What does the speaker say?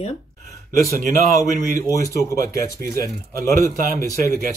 Listen, you know how when we always talk about Gatsby's, and a lot of the time they say the